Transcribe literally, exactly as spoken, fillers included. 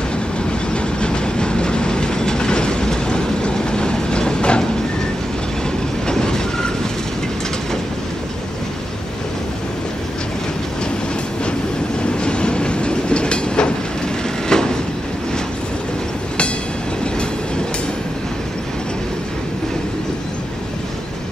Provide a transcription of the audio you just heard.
(no speech)